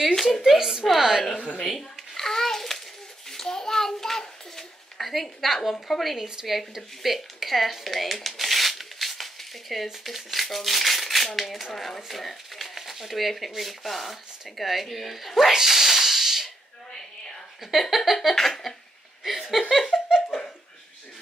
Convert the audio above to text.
Who did this one? Me. I did and Daddy. I think that one probably needs to be opened a bit carefully because this is from Mummy as well, isn't it? Or do we open it really fast and go, Yeah. Whoosh!